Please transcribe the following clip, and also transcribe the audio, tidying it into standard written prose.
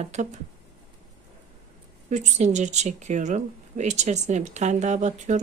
Atıp 3 zincir çekiyorum ve içerisine bir tane daha batıyorum.